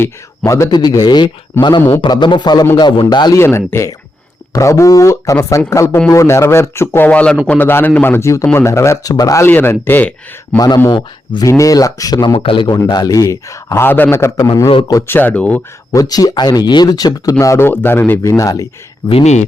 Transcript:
మొదటిదిగా మనము ప్రథమ ఫలముగా ఉండాలి అని అంటే, ప్రభువు తన సంకల్పంలో నెరవేర్చుకోవాలనుకున్న దానిని మన జీవితంలో నెరవేర్చబడాలి అని అంటే మనము వినే లక్షణము కలిగి ఉండాలి. ఆదరణకర్త మనలోకి వచ్చాడు, వచ్చి ఆయన ఏది చెబుతున్నాడో దానిని వినాలి. విని.